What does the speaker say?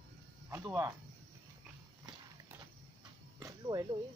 Hav ntuj. Luaj luaj.